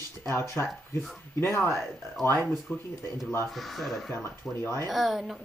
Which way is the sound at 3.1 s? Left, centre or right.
Left.